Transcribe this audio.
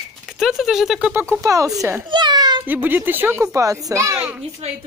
Кто тут уже такой покупался? Я. И будет еще купаться? Да.